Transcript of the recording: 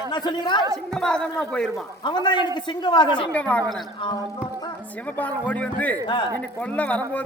என்ன சொல்லுகிறாய்? சிங்க வாகனமா போயிருவான். அவன் தான் எனக்கு சிங்க வாகனம். சிங்க வாகனம். சிவபாலன் ஓடி வந்து என்னை கொல்ல வரும்போது.